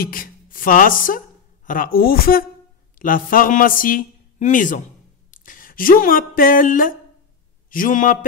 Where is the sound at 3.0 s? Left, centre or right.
Left.